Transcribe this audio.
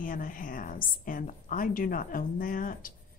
Anna has, and I do not own that.